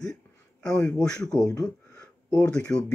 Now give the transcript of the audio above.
Ama bir boşluk oldu. Oradaki o